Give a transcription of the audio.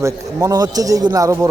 মনে হচ্ছে যে এগুলো আরো বড়।